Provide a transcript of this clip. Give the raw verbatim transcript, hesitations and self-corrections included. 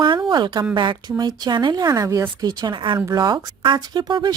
Welcome back to my channel Anabia's Kitchen and Vlogs. আজকের পর্বে।